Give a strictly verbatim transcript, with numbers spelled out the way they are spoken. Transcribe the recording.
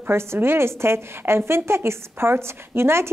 Real estate and fintech experts united.